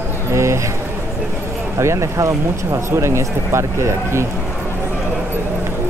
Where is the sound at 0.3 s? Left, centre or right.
Right.